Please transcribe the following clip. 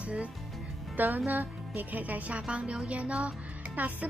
值得呢？也可以在下方留言哦。那斯。